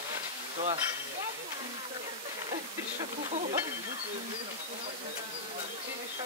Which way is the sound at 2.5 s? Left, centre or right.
Centre.